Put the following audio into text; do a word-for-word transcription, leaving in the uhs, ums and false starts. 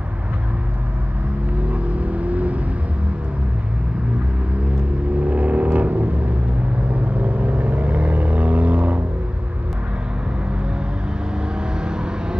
(no speech)